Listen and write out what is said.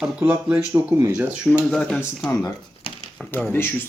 Abi kulaklığa hiç dokunmayacağız. Şunlar zaten standart. Aynen. 500.